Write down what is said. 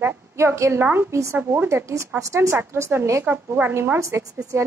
Yoke, a long piece of wood that is fastened across the neck of two animals, especially.